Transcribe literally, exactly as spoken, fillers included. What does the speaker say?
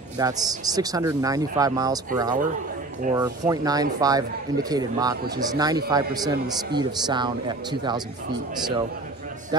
That's six hundred ninety-five miles per hour, or point nine five indicated Mach, which is ninety-five percent of the speed of sound at two thousand feet. So